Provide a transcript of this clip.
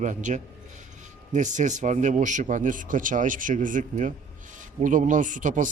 Bence. Ne ses var, ne boşluk var, ne su kaçağı, hiçbir şey gözükmüyor. Burada bunların su tapası.